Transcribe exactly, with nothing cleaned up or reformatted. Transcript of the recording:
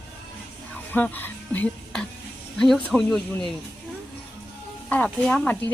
ငရုတ်ဆုံကြီးကိုယူနေပြီ။အဲ့ဒါဖះမှာတီး။